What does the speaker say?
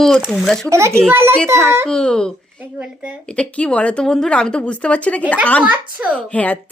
তোমরা শুধু দেখতে থাকো। এটা কি বলো তো বন্ধুরা, আমি তো বুঝতে পারছি না, কিন্তু হ্যাঁ।